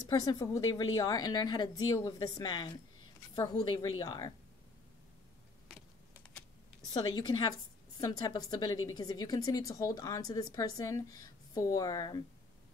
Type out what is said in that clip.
Person for who they really are and learn how to deal with this man for who they really are, so that you can have some type of stability. Because if you continue to hold on to this person for